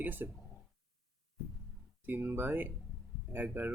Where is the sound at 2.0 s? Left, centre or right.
Right.